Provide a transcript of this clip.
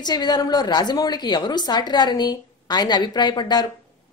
విధానంలో రాజమౌళికి ఎవరూ సాటిరారని ఆయన అభిప్రాయపడ్డారు.